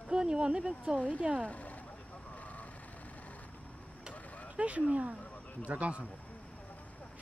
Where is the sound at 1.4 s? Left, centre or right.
Left.